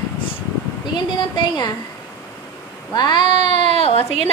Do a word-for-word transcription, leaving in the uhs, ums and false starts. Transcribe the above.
Tingin din ang tenga. Wow! O, sige na.